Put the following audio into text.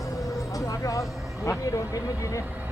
พี่ออสพี่โดนพิษเมื่อกี้นี่